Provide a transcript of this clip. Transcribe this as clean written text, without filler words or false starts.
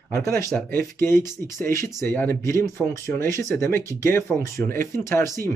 Arkadaşlar fgx x'e eşitse, yani birim fonksiyonu eşitse demek ki g fonksiyonu f'in tersiymiş.